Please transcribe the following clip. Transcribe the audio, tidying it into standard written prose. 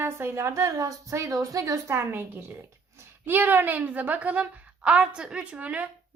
Sayılarda sayı doğrusuna göstermeye girecek. Diğer örneğimize bakalım. Artı 3 bölü.